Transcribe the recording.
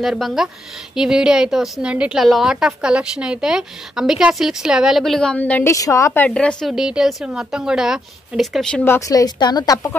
సందర్భంగా ఈ వీడియో అయితే వస్తుందండి. ఇట్లా lot of collection అయితే అంబికా సిల్క్స్లో అవైలబుల్గా ఉందండి. Shop address details మొత్తం కూడా డిస్క్రిప్షన్ బాక్స్లో ఇస్తాను, తప్పకుండా.